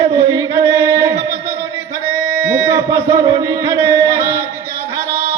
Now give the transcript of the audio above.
दोहीकडे. मुख पसरोनी खडे. मुख पसरोनी खडे. वाहती त्या धारा.